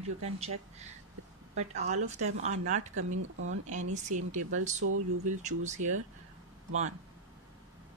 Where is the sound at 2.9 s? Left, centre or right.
Right.